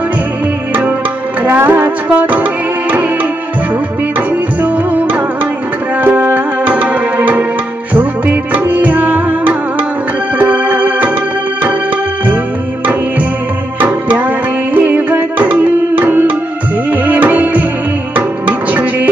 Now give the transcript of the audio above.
রাজপথে সপেছি তোমায় প্রাণ, সপেছি আমার প্রাণ। এ মেরে প্যারে वतन, এ মেরে।